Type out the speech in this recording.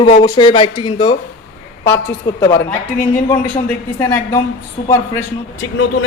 অবশ্যই এই বাইকটি কিন্তু পারচেজ করতে পারেন। বাইকটির ইঞ্জিন কন্ডিশন দেখতেছেন একদম সুপার ফ্রেশ, ঠিক নতুন।